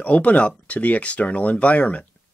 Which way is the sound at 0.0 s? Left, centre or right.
Left.